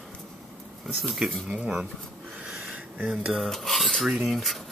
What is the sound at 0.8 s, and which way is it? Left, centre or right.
Cutlery, centre.